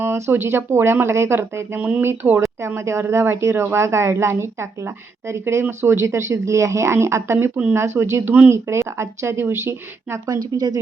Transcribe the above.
सोजीच्या पोळ्या मला काही करता येत नाही, म्हणून मी थोडं त्यामध्ये अर्धा वाटी रवा गाळला आणि टाकला. तर इकडे सोजी तर शिजली आहे आणि आता मी पुन्हा सोजी धुवून इकडे आजच्या दिवशी नागपंचमीच्या दिवशी.